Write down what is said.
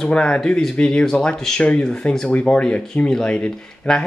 When I do these videos, I like to show you the things that we've already accumulated, and I